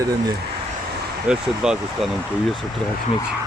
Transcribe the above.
Jeden nie. Jeszcze dwa zostaną tu i jeszcze trochę śmieci.